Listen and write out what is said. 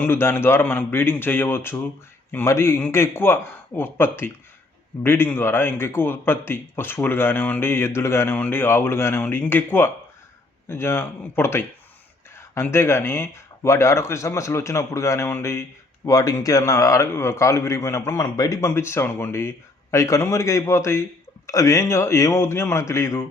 దాని ద్వారా మనం బ్రీడింగ్ చేయవచ్చు. మరి ఇంకా ఎక్కువ ఉత్పత్తి బ్రీడింగ్ ద్వారా ఇంకెక్కువ ఉత్పత్తి పశువులు కానివ్వండి, ఎద్దులు కానివ్వండి, ఆవులు కానివ్వండి, ఇంకెక్కువ పుడతాయి. అంతేగాని వాటి ఆరోగ్య సమస్యలు వచ్చినప్పుడు కానివ్వండి, వాటి ఇంకేమన్నా కాలు విరిగిపోయినప్పుడు మనం బయటికి పంపించేసామనుకోండి, అవి కనుమరుగైపోతాయి. అవి ఏమవుతున్నాయో మనకు తెలియదు.